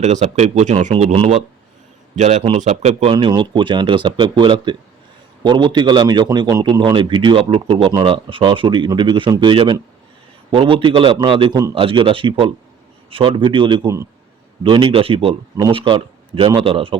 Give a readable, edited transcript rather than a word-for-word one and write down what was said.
চ্যানেলটাকে সাবস্ক্রাইব করেছেন, অসংখ্য ধন্যবাদ। যারা এখনও সাবস্ক্রাইব করেননি, অনুরোধ করব চ্যানেলটাকে সাবস্ক্রাইব করে রাখতে। পরবর্তীকালে আমি যখনই কোনো নতুন ধরনের ভিডিও আপলোড করবো, আপনারা সরাসরি নোটিফিকেশন পেয়ে যাবেন। পরবর্তীকালে আপনারা দেখুন আজকের রাশিফল, শর্ট ভিডিও দেখুন দৈনিক রাশিফল। নমস্কার, জয় মা তারা।